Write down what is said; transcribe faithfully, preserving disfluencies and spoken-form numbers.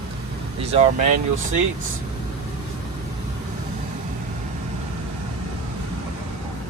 These are manual seats.